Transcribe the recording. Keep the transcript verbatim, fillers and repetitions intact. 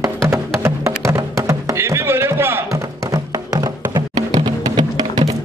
Ibi welekwa.